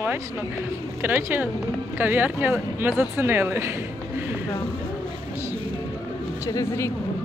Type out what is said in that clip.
Смачно. Коротше, кав'ярня ми зацінили. Да. Через рік.